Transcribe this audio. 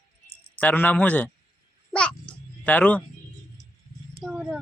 તારું નામ શું છે? તારું?